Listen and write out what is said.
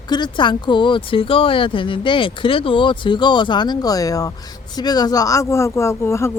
그렇지 않고 즐거워야 되는데 그래도 즐거워서 하는 거예요. 집에 가서 아구 하고 하고 하고.